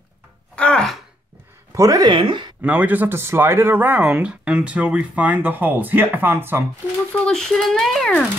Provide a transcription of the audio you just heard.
Put it in. Now we just have to slide it around until we find the holes. Here, I found some. What's all the shit in there?